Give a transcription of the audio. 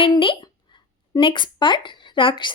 అండి. Next part రాక్షస.